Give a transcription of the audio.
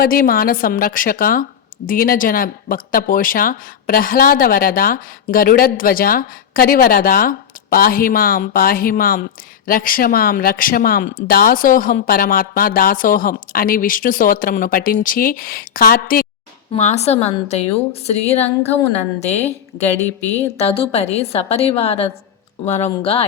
మాన సంరక్షక దీనజన భక్తపోష ప్రహ్లాద వరద గరుడధ్వజ కరివరద పాహిమాం పాహిమాం రక్షమాం రక్షమాం దాసోహం పరమాత్మ దాసోహం అని విష్ణు స్తోత్రమును పఠించి కార్తీక మాసమంతయు శ్రీరంగమునందే గడిపి తదుపరి సపరివారంగా.